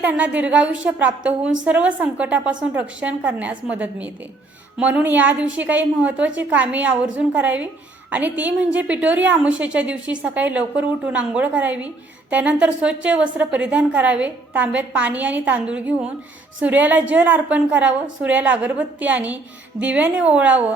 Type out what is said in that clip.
त्यांना दीर्घायुष्य प्राप्त होऊन सर्व संकटापासून रक्षण करण्यास मदत मिळते. म्हणून या दिवशी काही महत्त्वाची कामे आवर्जून करावी आणि ती म्हणजे पिठोरी अमावस्येच्या दिवशी सकाळी लवकर उठून आंघोळ करावी. त्यानंतर स्वच्छ वस्त्र परिधान करावे. तांब्यात पाणी आणि तांदूळ घेऊन सूर्याला जल अर्पण करावं. सूर्याला अगरबत्ती आणि दिव्याने ओवाळावं.